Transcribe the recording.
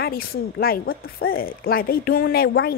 Bodysuit. Like, what the fuck? Like, they doing that right.